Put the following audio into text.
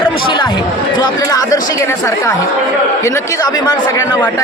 शील आहे, जो आपल्याला आदर्श घेण्यासारखा आहे. हे नक्कीच अभिमान सगळ्यांना वाटाय.